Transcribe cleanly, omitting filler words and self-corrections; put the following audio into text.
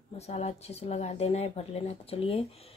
मसाला अच्छे से लगा देना है, भर लेना है। तो चलिए।